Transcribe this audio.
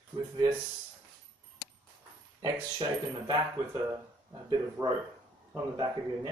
With this X shape in the back with a bit of rope on the back of your neck.